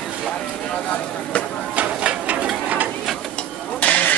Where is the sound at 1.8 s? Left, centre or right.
Right.